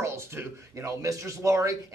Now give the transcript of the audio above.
To, you know, Mistress Lori.